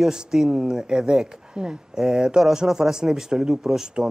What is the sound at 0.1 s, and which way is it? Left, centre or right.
Speech, centre.